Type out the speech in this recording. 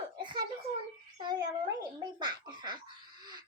ค่ะทุกคนเรายังไม่บายนะคะ